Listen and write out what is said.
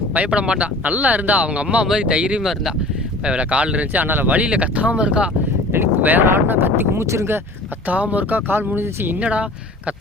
பயப்பட மாட்டான். நல்லா இருந்தா, அவங்க அம்மா மாதிரி தைரியமாக இருந்தா. இவ்வளோ கால் இருந்துச்சு. அதனால் வழியில் கத்தாமல் இருக்கா. எனக்கு வேறு ஆடுனா கத்தி குமிச்சிருங்க. கத்தாமல் இருக்கா, கால் முடிஞ்சிச்சு. என்னடா?